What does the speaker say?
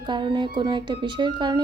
কারণে, কোনো একটা বিষয়ের কারণে।